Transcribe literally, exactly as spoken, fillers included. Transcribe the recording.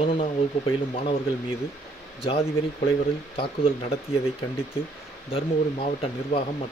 பதினொன்றாம் வகுப்பு பயிலும் மாணவர்கள் மீது ஜாதிவெறி கொலைவெறி தாக்குதல் நடத்தியதை கண்டித்து தருமபுரி மாவட்ட நிர்வாகம்.